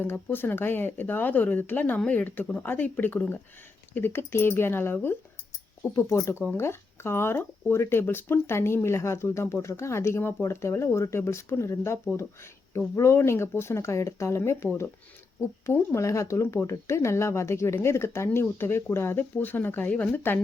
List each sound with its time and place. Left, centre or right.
0.0 s speech: left
5.9 s speech: left
6.6 s speech: left